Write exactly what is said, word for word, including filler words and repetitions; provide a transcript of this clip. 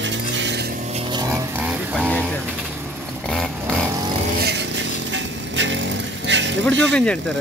ఇది పనిచేసేది. ఇప్పుడు చూపించండి సార్.